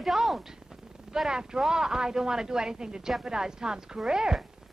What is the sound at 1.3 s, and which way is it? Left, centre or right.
Speech, centre.